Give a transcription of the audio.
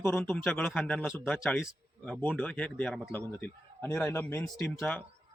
करून तुमच्या गळफांद्यांना सुद्धा 40 बोंड हे अगदी आरामात लागून जातील. आणि राहिलं मेन स्टीमचा.